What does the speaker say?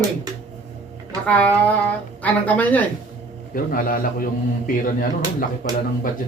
Eh. Naka kanang kamay niya eh. Pero naalala ko yung pira niya, ano, no? Laki pala ng budget.